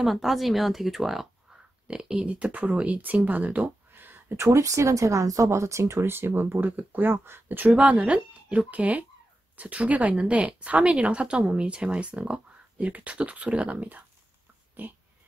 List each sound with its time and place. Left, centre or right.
0.0 s speech: centre; by 4.4 s right
4.4 s speech: right